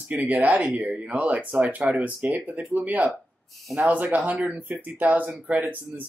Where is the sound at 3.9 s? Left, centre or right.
Right.